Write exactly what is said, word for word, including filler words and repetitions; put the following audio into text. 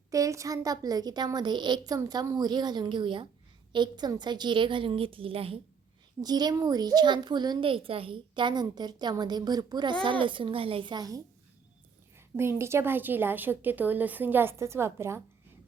तेल छान तापलं की त्यामध्ये एक चमचा मोहरी घालून घेऊया. एक चमचा जिरे घालून घेतलेलं आहे. जिरे मोहरी छान फुलून द्यायचं आहे. त्यानंतर त्यामध्ये भरपूर असा लसूण घालायचा आहे. भेंडीच्या भाजीला शक्यतो लसूण जास्तच वापरा.